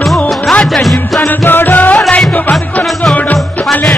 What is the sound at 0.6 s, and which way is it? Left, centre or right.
Music, centre.